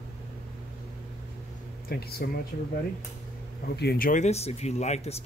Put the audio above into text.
Thank you so much, everybody. I hope you enjoy this. If you like this